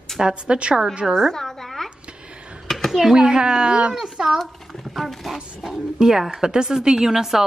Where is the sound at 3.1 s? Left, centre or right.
Centre.